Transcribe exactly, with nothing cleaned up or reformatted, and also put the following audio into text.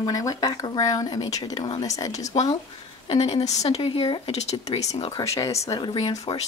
When I went back around, I made sure I did one on this edge as well. And then in the center here, I just did three single crochets so that it would reinforce.